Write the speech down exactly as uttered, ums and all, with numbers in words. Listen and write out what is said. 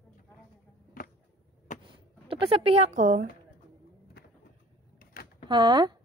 Ito pa sa pihak ko. Ha?